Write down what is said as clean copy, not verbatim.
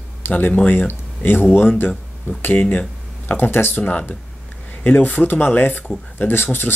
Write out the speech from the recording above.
na Alemanha, em Ruanda, no Quênia, acontece do nada. Ele é o fruto maléfico da desconstrução.